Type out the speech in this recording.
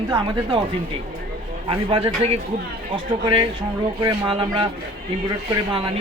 কিন্তু আমাদের তো অথেন্টিক। আমি বাজার থেকে খুব কষ্ট করে সংগ্রহ করে মাল আমরা ইম্পোর্ট করে মাল আনি।